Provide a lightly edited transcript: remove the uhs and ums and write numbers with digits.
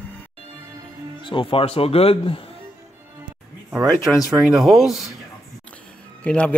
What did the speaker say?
So far, so good. All right, transferring the hose. Okay, now I've